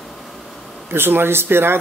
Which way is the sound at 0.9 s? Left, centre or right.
Right.